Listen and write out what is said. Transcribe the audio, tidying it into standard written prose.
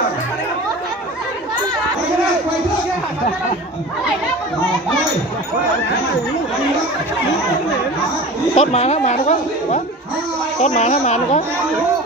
Tót mà nó, mà nó có. Tót mà nó, mà nó có.